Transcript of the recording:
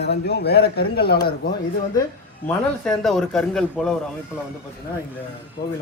நிறைஞ்சும் வேற கருங்கல்லால இருக்கும். இது வந்து மணல் சேர்ந்த ஒரு கருங்கல் போல ஒரு அமைப்பில் வந்து பார்த்தீங்கன்னா இந்த கோவில்.